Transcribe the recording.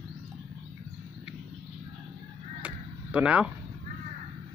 Tuần nào?